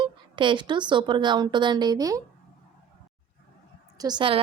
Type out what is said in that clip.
Taste సూపర్గా ఉంటుందండి ఇది. చూసారు.